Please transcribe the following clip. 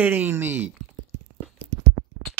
Kidding me?